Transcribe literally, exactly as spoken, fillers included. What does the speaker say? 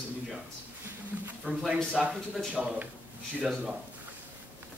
Sydney Jones. From playing soccer to the cello, she does it all.